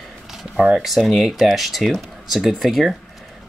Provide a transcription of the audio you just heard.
RX-78-2. It's a good figure.